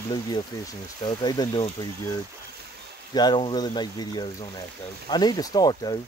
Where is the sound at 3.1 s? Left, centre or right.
Centre.